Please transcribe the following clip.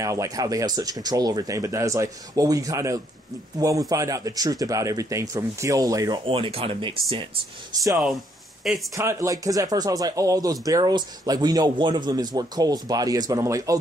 Like how they have such control over everything. But that is like, well, when we find out the truth about everything from Gil later on, it kind of makes sense. So it's kind of like, because at first I was like, oh, all those barrels, like we know one of them is where Cole's body is, but I'm like, oh,